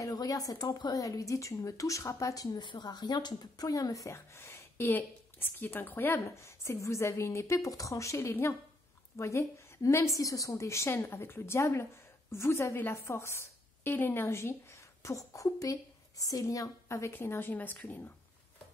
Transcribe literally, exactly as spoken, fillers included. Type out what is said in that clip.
Elle regarde cet empereur et elle lui dit: tu ne me toucheras pas, tu ne me feras rien, tu ne peux plus rien me faire. Et ce qui est incroyable, c'est que vous avez une épée pour trancher les liens. Voyez? Même si ce sont des chaînes avec le diable, vous avez la force et l'énergie pour couper ces liens avec l'énergie masculine.